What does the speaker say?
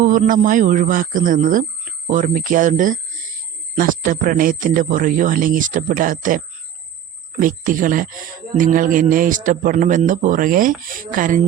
പൂർണ്ണമായി ഒഴിവാക്കുന്നതെന്നത് ഓർമ്മിക്കുക. അതുകൊണ്ട് നഷ്ടപ്രണയത്തിന്റെ പുറകെയോ അല്ലെങ്കിൽ ഇഷ്ടപ്പെടാത്ത വ്യക്തികളെ നിങ്ങൾ എന്നെ ഇഷ്ടപ്പെടണമെന്ന് പുറകെ കരഞ്ഞ്.